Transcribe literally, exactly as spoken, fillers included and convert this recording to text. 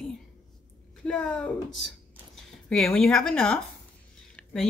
Clouds. Okay, when you have enough, then